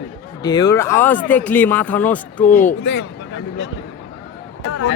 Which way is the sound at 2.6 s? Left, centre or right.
Left.